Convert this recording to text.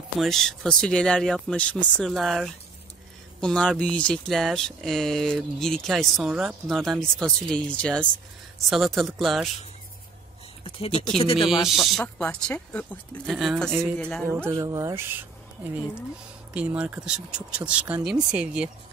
Yapmış, fasulyeler yapmış, mısırlar. Bunlar büyüyecekler. Bir iki ay sonra bunlardan biz fasulye yiyeceğiz. Salatalıklar Ötede de var. Dikilmiş. Bak bahçe. Ötede de fasulyeler var. Evet, orada da var. Evet. Benim arkadaşım çok çalışkan değil mi Sevgi?